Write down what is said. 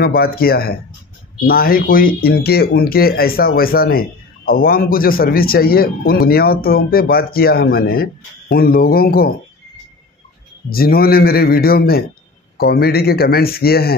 में बात किया है, ना ही कोई इनके उनके ऐसा वैसा नहीं। अवाम को जो सर्विस चाहिए उन बुनियादों पे बात किया है मैंने। उन लोगों को जिन्होंने मेरे वीडियो में कॉमेडी के कमेंट्स किए हैं।